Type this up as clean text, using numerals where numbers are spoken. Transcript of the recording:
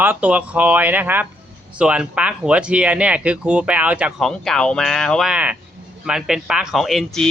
ตัวคอยนะครับ ส่วนปลั๊กหัวเทียนเนี่ยคือครูไปเอาจากของเก่ามา เพราะว่า มันเป็นปลั๊กของ NG